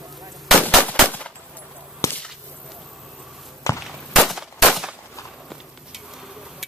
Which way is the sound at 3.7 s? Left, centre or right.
Left.